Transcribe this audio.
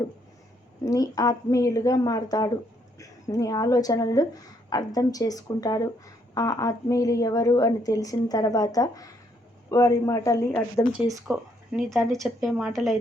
నీ ఆత్మీయులుగా మారతాడు. నీ ఆలోచనలను అర్థం చేసుకుంటాడు. ఆ ఆత్మీయులు ఎవరు అని తెలిసిన తర్వాత వారి మాటల్ని అర్థం చేసుకో. నీ తండ్రి చెప్పే మాటలు.